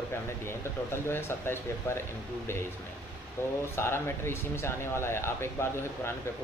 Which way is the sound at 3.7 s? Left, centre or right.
Left.